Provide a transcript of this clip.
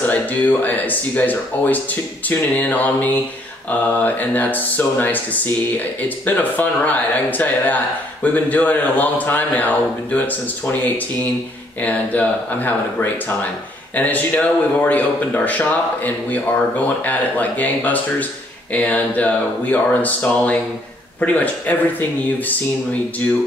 That I do. I see you guys are always tuning in on me, and that's so nice to see. It's been a fun ride, I can tell you that. We've been doing it a long time now. We've been doing it since 2018, and I'm having a great time. And as you know, we've already opened our shop, and we are going at it like gangbusters, and we are installing pretty much everything you've seen me do.